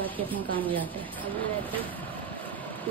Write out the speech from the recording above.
के अपना काम हो जाता है। अभी वैसे।